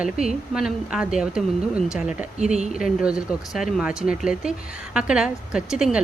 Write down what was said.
కలిపి మనం ఆ దేవత ముందు ఉంచాలట. ఇది 2 రోజులకు ఒకసారి మార్చినట్లయితే అక్కడ ఖచ్చితంగా.